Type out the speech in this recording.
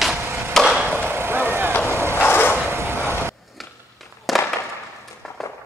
Roadhouse.